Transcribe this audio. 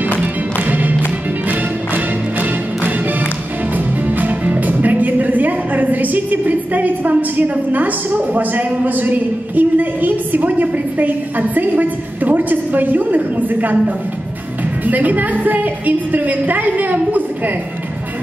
Дорогие друзья, разрешите представить вам членов нашего уважаемого жюри. Именно им сегодня предстоит оценивать творчество юных музыкантов. Номинация «Инструментальная музыка».